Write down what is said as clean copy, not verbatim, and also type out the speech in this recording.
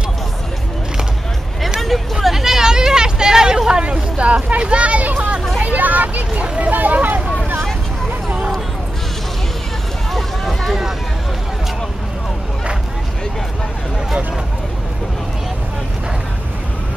En mä nyt kuule mitään. Jo yhdestä. Hyvää juhannusta! Hyvää juhannusta! Hyvää juhannusta!